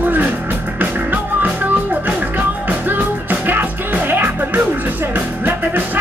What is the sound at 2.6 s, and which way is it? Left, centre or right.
Music, right.